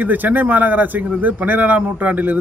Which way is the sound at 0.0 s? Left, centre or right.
Right.